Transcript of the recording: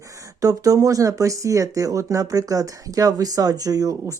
Тобто можна посіяти, от, наприклад, я висаджую у